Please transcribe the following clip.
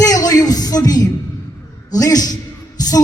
Силою в собі. Лиш.